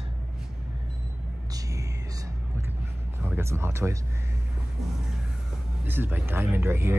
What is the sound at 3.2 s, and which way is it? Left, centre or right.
Speech, centre.